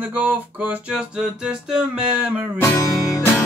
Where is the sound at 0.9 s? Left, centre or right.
Centre.